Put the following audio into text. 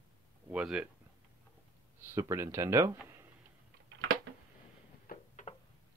Was it Super Nintendo?